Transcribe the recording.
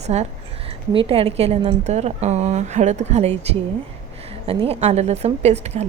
मीठ ॲड केल्यानंतर हळद घालायची आहे आणि आलं लसूण पेस्ट घालायची.